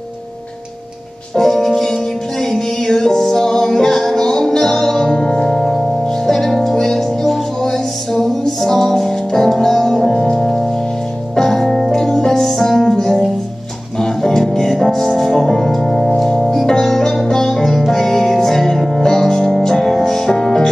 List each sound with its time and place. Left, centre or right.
1.3 s music: centre
5.6 s music: centre